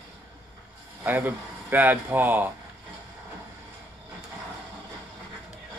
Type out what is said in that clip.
I have a bad paw.